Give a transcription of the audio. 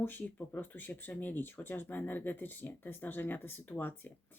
Musi po prostu się przemielić, chociażby energetycznie, te zdarzenia, te sytuacje.